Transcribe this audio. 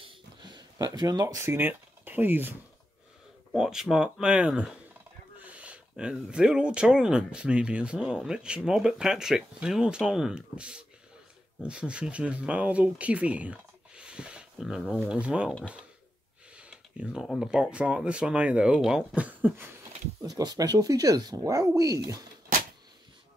But if you've not seen it, please watch Marked Man. And Zero Tolerance, maybe as well. Rich Robert Patrick, Zero Tolerance. Also features Miles O'Keeffe in the role as well. He's not on the box art this one either. Oh well. It's got special features. Wowee.